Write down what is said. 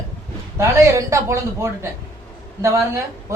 தலையை ரெண்டா பொளந்து போட்டுட்டேன். இந்த பாருங்க.